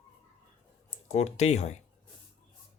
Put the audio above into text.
করতেই হয়।